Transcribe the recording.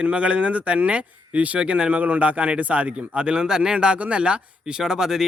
തിന്മകളിൽ നിന്ന് തന്നെ ഈശോയ്ക്ക് നന്മകൾ ഉണ്ടാക്കാനായിട്ട് സാധിക്കും. അതിൽ നിന്ന് തന്നെ ഉണ്ടാക്കുന്നതല്ല, ഈശോയുടെ പദ്ധതി.